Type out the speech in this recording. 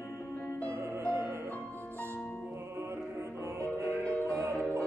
Sguardo del corpo.